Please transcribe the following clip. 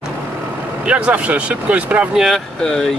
Jak zawsze, szybko i sprawnie.